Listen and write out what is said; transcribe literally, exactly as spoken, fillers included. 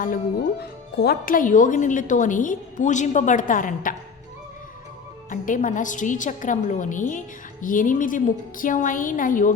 నాలుగు కోట్ల యోగినులతోని పూజింపబడతారంట. అంటే మన శ్రీచక్రంలోని ఎనిమిది ముఖ్యమైన యోగ.